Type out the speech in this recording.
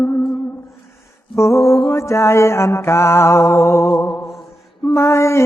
หัวใจอันเก่า ไม่